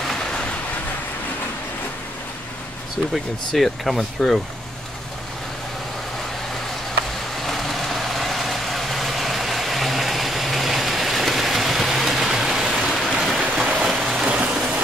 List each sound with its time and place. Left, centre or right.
0.1 s vehicle: centre
3.1 s speech: centre
7.4 s vehicle: centre
13.2 s a sound: centre
14.2 s vehicle: right